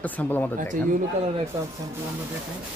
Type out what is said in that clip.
Sample আমাদের দেখান। আচ্ছা, ইয়েলো কালারের একটা স্যাম্পল আমরা দেখাই।